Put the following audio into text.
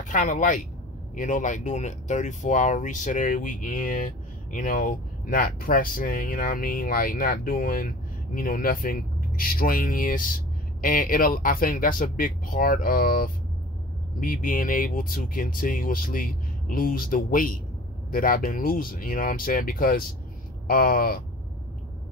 Kind of like, you know, like doing a 34-hour reset every weekend, you know, not pressing, you know what I mean? Like not doing, you know, nothing strenuous. And I think that's a big part of me being able to continuously lose the weight that I've been losing, you know what I'm saying? Because